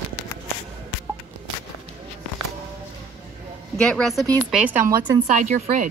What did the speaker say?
Get recipes based on what's inside your fridge.